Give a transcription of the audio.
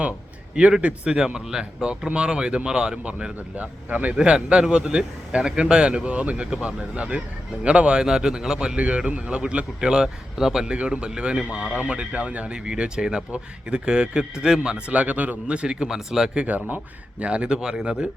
ഈ ഒരു ടിപ്സ് ഞാൻ പറഞ്ഞില്ലേ, ഡോക്ടർമാരോ വൈദ്യന്മാരോ ആരും പറഞ്ഞിരുന്നില്ല. കാരണം ഇത് എൻ്റെ അനുഭവത്തിൽ എനക്കുണ്ടായ അനുഭവം നിങ്ങൾക്ക് പറഞ്ഞിരുന്നത്. അത് നിങ്ങളുടെ വായനാറ്റും നിങ്ങളെ പല്ലുകേടും നിങ്ങളെ വീട്ടിലെ കുട്ടികളെ അതാ പല്ലുകേടും പല്ലുവേദനയും മാറാൻ വേണ്ടിയിട്ടാണ് ഞാൻ ഈ വീഡിയോ ചെയ്യുന്നത്. അപ്പോൾ ഇത് കേൾക്കിട്ട് മനസ്സിലാക്കാത്തവരൊന്ന് ശരിക്കും മനസ്സിലാക്കുക. കാരണം ഞാനിത് പറയുന്നത്